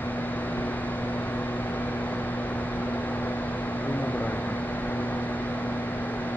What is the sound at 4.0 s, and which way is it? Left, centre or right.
Vehicle, left.